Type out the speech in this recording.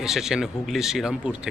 এসেছেন হুগলি শ্রীরামপুর থেকে।